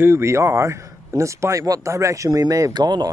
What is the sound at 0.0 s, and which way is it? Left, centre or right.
Speech, right.